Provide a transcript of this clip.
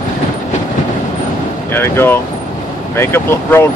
Gotta go make a road.